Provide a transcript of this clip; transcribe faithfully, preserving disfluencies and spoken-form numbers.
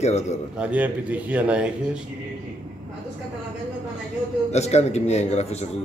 Τώρα. Καλή επιτυχία να έχεις. Πάντως καταλαβαίνουμε, Παναγιώτη, ότι Ας κάνει και μια εγγραφή σε αυτό.